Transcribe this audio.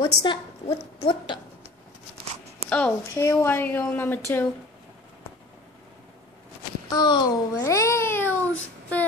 What's that? What the? Oh, here I go, number 2. Oh, there's.